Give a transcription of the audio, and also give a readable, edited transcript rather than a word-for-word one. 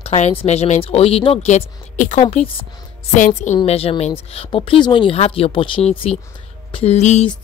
Client's measurements or you did not get a complete sent in measurement. But please, when you have the opportunity, please.